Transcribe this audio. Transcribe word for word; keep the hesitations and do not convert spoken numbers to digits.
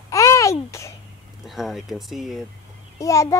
Egg. I can see it. Yeah,